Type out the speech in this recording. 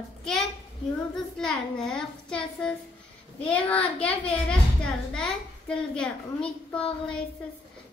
Yulduzlarni quchasiz. Bemorga berib dilda, dilga umid bog'laysiz.